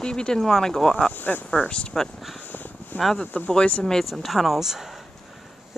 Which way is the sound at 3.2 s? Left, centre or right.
Left.